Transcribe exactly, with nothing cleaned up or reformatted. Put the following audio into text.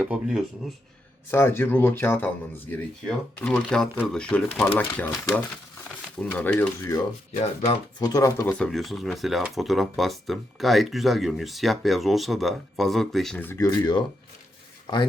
Yapabiliyorsunuz. Sadece rulo kağıt almanız gerekiyor. Rulo kağıtları da şöyle parlak kağıtlar. Bunlara yazıyor. Yani ben fotoğraf da basabiliyorsunuz. Mesela fotoğraf bastım. Gayet güzel görünüyor. Siyah beyaz olsa da fazlalıkla işinizi görüyor. Aynı.